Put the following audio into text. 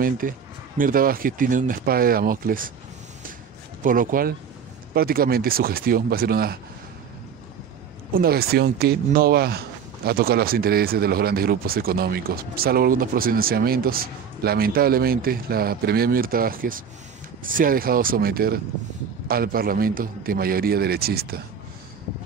Mirtha Vásquez tiene una espada de Damocles, por lo cual prácticamente su gestión va a ser una gestión que no va a tocar los intereses de los grandes grupos económicos, salvo algunos pronunciamientos. Lamentablemente, la premier Mirtha Vásquez se ha dejado someter al Parlamento de mayoría derechista.